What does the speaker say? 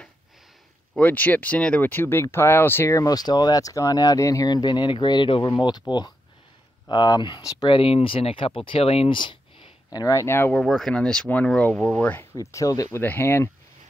Wood chips in here. There were two big piles here. Most all that's gone out in here and been integrated over multiple spreadings and a couple tillings. And right now we're working on this one row where we've tilled it with a hand.